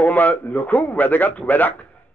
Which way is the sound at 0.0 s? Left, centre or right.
Left.